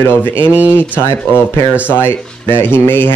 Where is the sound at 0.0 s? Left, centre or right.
Left.